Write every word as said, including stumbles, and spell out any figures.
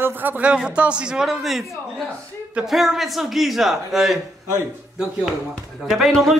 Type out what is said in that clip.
Dat gaat toch helemaal fantastisch worden, of niet? Ja. The Pyramids of Giza. Hey. Hoi, dankjewel jongen. Ja, ben je nog nooit